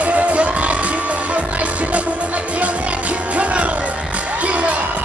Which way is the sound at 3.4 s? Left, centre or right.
Right.